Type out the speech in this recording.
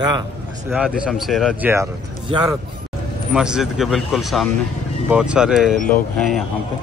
हाँ। आदि शमशेरा जियारत। मस्जिद के बिल्कुल सामने बहुत सारे लोग हैं यहाँ पे।